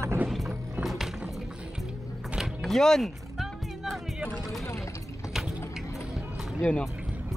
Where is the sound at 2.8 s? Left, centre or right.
Centre.